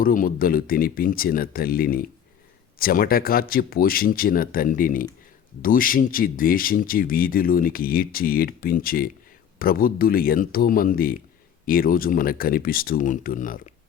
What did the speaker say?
ముద్దలు తినిపించిన తల్లిని, చెమటకార్చి పోషించిన తండ్రిని దూషించి ద్వేషించి వీధిలోనికి ఈడ్చి ఏడ్పించే ప్రబుద్ధులు ఎంతోమంది ఈరోజు మనకు కనిపిస్తూ ఉంటున్నారు.